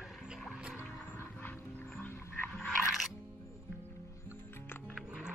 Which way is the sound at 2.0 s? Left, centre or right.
Left.